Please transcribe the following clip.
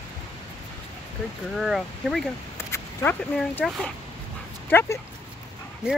Good girl. Here we go. Drop it, Mira. Drop it. Drop it. Mira.